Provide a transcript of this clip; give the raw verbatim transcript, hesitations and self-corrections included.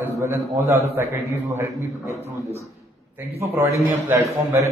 As well and all the other faculties who helped me to get through this. Thank you for providing me a platform wherein.